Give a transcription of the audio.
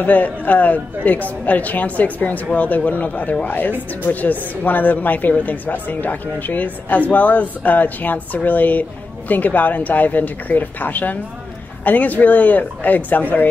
A chance to experience a world they wouldn't have otherwise, which is one of my favorite things about seeing documentaries, as well as a chance to really think about and dive into creative passion. I think it's really exemplary.